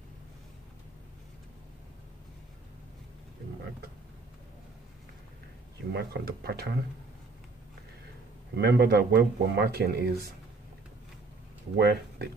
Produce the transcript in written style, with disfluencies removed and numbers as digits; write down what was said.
You mark on the pattern. Remember that where we're marking is where the